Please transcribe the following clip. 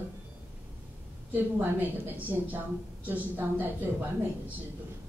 最不完美的本宪章，就是当代最完美的制度。